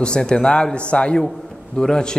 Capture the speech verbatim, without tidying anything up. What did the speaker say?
Do centenário, ele saiu durante